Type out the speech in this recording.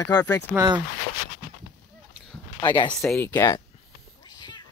Car, thanks, Mom. I got Sadie cat.